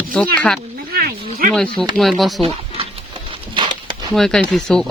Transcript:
ตบคัด หน่วยสุกหน่วยบ่สุก หน่วยใกล้สิสุก